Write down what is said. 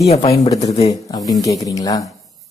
பயன்படுத்துறது அப்படின்னு கேட்குறீங்களா?